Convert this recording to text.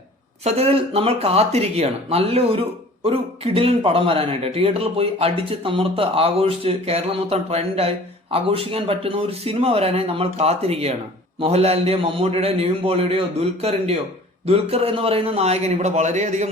സത്യത്തിൽ നമ്മൾ കാത്തിരിക്കുകയാണ് നല്ല ഒരു കിടിലൻ പടം വരാനായിട്ട്. തിയേറ്ററിൽ പോയി അടിച്ച് തമർത്ത് ആഘോഷിച്ച് കേരളം മൊത്തം ട്രെൻഡായി ആഘോഷിക്കാൻ പറ്റുന്ന ഒരു സിനിമ വരാനായി നമ്മൾ കാത്തിരിക്കുകയാണ്. മോഹൻലാലിന്റെയോ മമ്മൂട്ടിയുടെയോ നിവിൻ പോളിയുടെയോ ദുൽഖറിന്റെയോ, ദുൽഖർ എന്ന് പറയുന്ന നായകൻ ഇവിടെ വളരെയധികം